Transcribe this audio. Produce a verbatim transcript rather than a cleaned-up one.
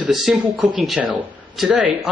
To the Simple Cooking Channel. Today